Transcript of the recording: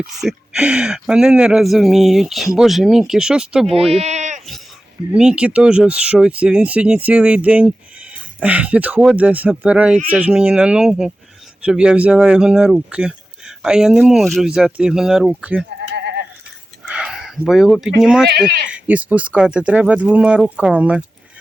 Вони не розуміють. Боже, Мікі, що з тобою? Мікі теж в шоці. Він сьогодні цілий день підходить, опирається ж мені на ногу, щоб я взяла його на руки. А я не можу взяти його на руки, бо його піднімати і спускати треба двома руками.